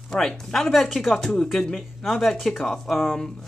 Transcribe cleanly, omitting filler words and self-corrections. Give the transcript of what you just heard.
Alright, not a bad kickoff to a good, not a bad kickoff.